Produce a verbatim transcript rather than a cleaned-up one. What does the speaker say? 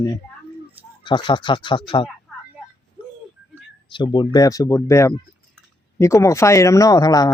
นี่ คักคักคักคักคัก สมบูรณ์แบบสมบูรณ์แบบ มีกบหมากไฟน้ำนอกทางหลัง.